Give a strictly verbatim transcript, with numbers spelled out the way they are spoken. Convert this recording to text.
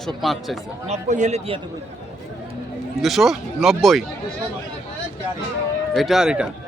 দুশো পাঁচ চাইছে। নব্বই হলে দিয়ে দেবো। দুশো নব্বই। এটা আর এটা।